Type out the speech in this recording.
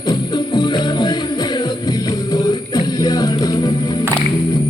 കൊട്ടും കുരവയും മേളത്തിലുള്ളൊരു കല്യാണം.